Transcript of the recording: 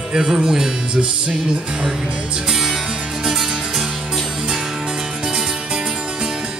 Ever wins a single argument.